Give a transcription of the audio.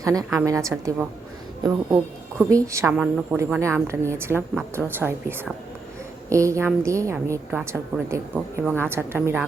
এখানে আমের আচার দিব এবং ও খুবই সামান্য পরিমাণে আমটা নিয়েছিলাম, মাত্র 6 পিস আম। এই আম দিয়েই আমি একটু আচার করে দেখব এবং আচারটা আমি।